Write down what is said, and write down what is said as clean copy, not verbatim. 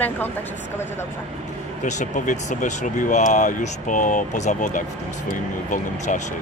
Ręką, także wszystko będzie dobrze. To jeszcze powiedz, co będziesz robiła już po zawodach w tym swoim wolnym czasie.